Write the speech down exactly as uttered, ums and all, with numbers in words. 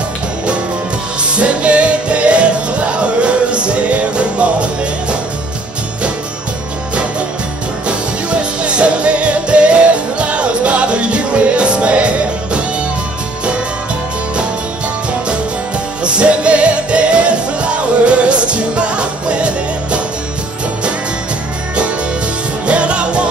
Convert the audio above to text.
Send me dead flowers every morning. U S Send me dead flowers by the U S mail. Send me dead flowers to my wedding. And I want.